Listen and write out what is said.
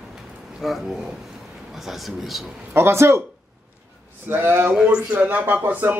Wɔ asase wei so. Ɔkasa o. Sɛ wohwɛ n'abakɔsɛm.